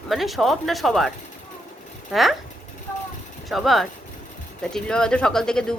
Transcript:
মানে সব না সবার? হ্যাঁ, সবার। তা টিটলি বাবা তো সকাল থেকে।